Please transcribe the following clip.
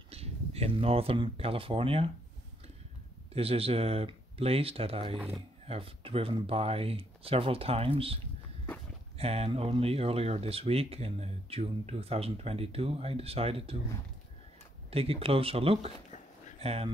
in Northern California. This is a place that I have driven by several times, and only earlier this week in June 2022 I decided to take a closer look and